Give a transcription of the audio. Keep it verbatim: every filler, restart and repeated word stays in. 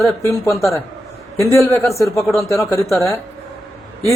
Pimp ಅಂತಾರೆ. ಹಿಂದಿಯಲ್ಲಿ ಬೇಕಾದ್ರೆ ಸಿರ್ಪಕಡು ಅಂತೇನೋ ಕರೀತಾರೆ. ಈ.